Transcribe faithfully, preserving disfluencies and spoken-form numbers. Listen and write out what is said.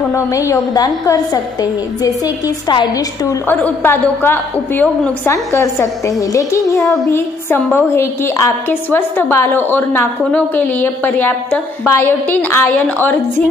नाखूनों में योगदान कर सकते हैं, जैसे कि स्टाइलिश टूल और उत्पादों का उपयोग नुकसान कर सकते हैं। लेकिन यह भी संभव है कि आपके स्वस्थ बालों और नाखूनों के लिए पर्याप्त बायोटिन, आयरन और जिंक।